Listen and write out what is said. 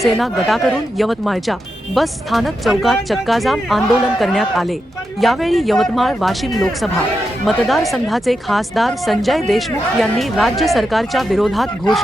सेना गटाकडून यवतमाळच्या बस स्थानक चौकात चक्काजाम आंदोलन करण्यात आले. यावेळी यवतमाळ वाशिम लोकसभा मतदारसंघाचे खासदार संजय देशमुख यांनी राज्य सरकारच्या विरोधात घोषणा.